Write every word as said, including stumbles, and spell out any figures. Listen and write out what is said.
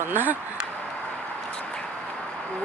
맞나? 좋다.